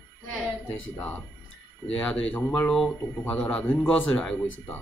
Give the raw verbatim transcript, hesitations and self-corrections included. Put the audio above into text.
That. That이다. 그녀의 아들이 정말로 똑똑하다라는 것을 알고 있었다.